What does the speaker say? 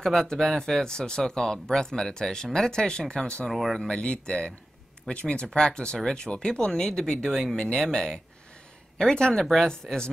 About the benefits of so-called breath meditation. Meditation comes from the word melite, which means a practice or ritual. People need to be doing mneme. Every time the breath is